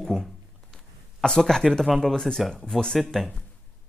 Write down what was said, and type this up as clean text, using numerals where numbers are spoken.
A sua carteira está falando para você assim, ó, você tem.